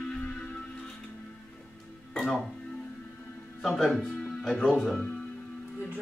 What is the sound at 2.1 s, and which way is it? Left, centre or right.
Speech, centre.